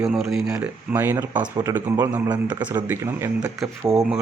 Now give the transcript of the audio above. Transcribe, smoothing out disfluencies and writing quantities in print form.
എന്ന് പറഞ്ഞു കഴിഞ്ഞാൽ മൈനർ പാസ്പോർട്ട് എടുക്കുമ്പോൾ നമ്മൾ എന്തൊക്കെ ശ്രദ്ധിക്കണം, എന്തൊക്കെ ഫോമുകൾ.